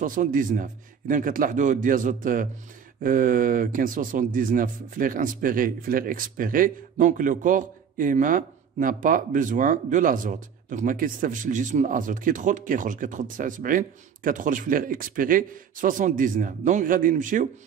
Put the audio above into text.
79. إذا كتلاحظوا ال diazote كاين 79 في l'air inspiré، في l'air expiré. Donc le corps humain n'a pas besoin de l'azote. Donc ما كيستافدش الجسم من l'azote، كيدخل كيخرج، كتدخل 79، كتخرج في l'air expiré 79. Donc غادي نمشيو.